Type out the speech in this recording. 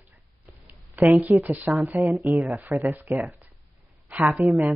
Thank you to Shontae and Eva for this gift. Happy